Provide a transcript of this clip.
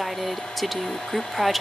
Decided to do group projects.